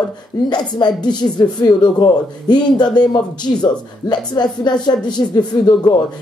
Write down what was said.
Let my dishes be filled, oh God. In the name of Jesus. Let my financial dishes be filled, oh God.